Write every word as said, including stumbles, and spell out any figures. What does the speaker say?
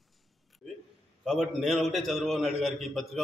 కాబట్టి నేను ఒకటే చంద్రబాబు నాయుడు గారికి పత్రికా.